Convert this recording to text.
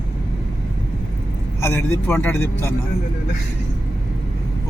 అది ఎటు తిప్పు అంటే అటు తిప్పుతాను.